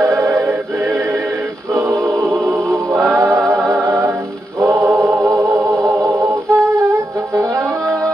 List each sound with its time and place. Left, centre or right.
0.0 s music: right
3.0 s a capella: right
4.8 s music: right
6.0 s humming: right